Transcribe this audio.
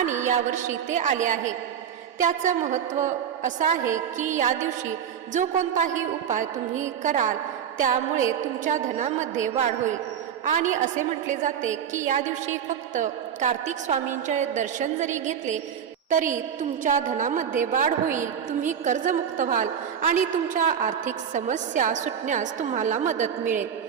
आणि यावर्षी ते आले आहे. त्याचं महत्त्व असं आहे की या दिवशी जो कोणताही उपाय तुम्ही कराल त्यामुळे तुमच्या धनामध्ये वाढ होईल. आणि असे म्हटले जाते की या दिवशी फक्त कार्तिक स्वामींचे दर्शन जरी घेतले तरी तुमच्या धनामध्ये वाढ होईल, तुम्ही कर्जमुक्त व्हाल आणि तुमच्या आर्थिक समस्या सुटण्यास तुम्हाला मदत मिळेल.